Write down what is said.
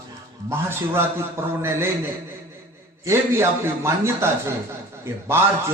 મહાશિવરાત્રિ પર્વને લઈને એવી આપણી માન્યતા છે કે 12.